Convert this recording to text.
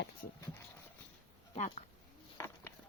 Так.